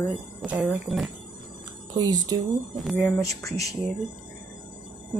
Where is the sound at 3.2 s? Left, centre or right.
Centre.